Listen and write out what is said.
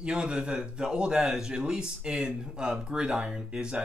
You know, the old adage, at least in gridiron, is that